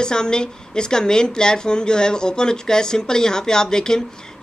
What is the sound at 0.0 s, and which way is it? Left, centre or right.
Speech, left.